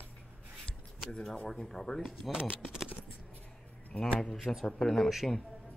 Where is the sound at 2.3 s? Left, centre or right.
Right.